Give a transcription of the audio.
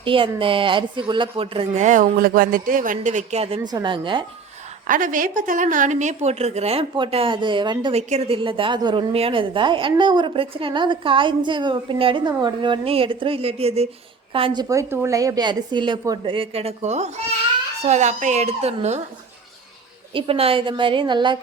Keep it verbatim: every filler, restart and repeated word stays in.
அந்த அரிசிக்குள்ளே போட்டுருங்க, உங்களுக்கு வந்துட்டு வண்டு வைக்காதுன்னு சொன்னாங்க. ஆனால் வேப்பத்தழை நானுமே போட்டிருக்கிறேன். போட்டால் அது வண்டு வைக்கிறது இல்லை தான், அது ஒரு உண்மையானது தான். என்ன ஒரு பிரச்சனைனா அது காய்ஞ்ச பின்னாடி நம்ம உடனே உடனே எடுத்துரும், இல்லாட்டி அது காஞ்சி போய் தூளாகி அப்படியே அரிசியில் போட்டு கிடக்கும். ஸோ அதை அப்போ எடுத்துடணும். இப்போ நான் இதை மாதிரி நல்லா.